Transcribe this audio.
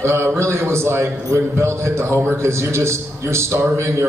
Really, it was like when Belt hit the homer, because you're starving, you're